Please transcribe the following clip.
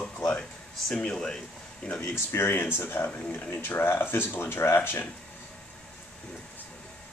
Like, simulate, the experience of having a physical interaction.